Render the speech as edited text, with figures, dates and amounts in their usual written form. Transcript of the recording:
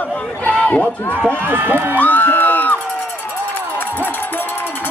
Watson's pass, corner end zone. Touchdown.